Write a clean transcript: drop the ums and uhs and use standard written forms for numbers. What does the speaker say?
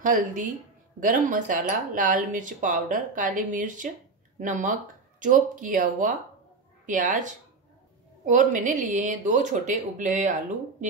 हल्दी, गरम मसाला, लाल मिर्च पाउडर, काली मिर्च, नमक, चॉप किया हुआ प्याज और मैंने लिए हैं 2 छोटे उबले हुए आलू।